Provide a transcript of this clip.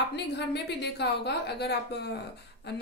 आपने घर में भी देखा होगा, अगर आप।